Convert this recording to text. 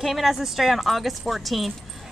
Came in as a stray on August 14th.